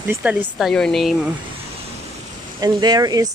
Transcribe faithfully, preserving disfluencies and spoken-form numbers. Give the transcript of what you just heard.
Lista-lista your name. And there is